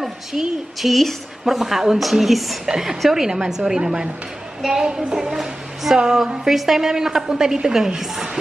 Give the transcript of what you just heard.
Cheese? Murag makaon cheese. Sorry naman, sorry naman. So, first time namin makapunta dito, guys.